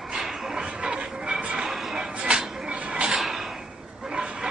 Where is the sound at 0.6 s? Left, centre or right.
Right.